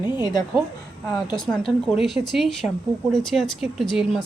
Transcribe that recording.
এই দেখো, তো স্নান টান করে এসেছি, শ্যাম্পু করেছি আজকে, একটু জেল।